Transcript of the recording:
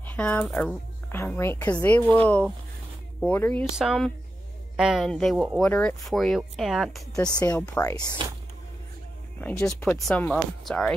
Have a rate, because they will order you some, and they will order it for you at the sale price. I just put some, sorry.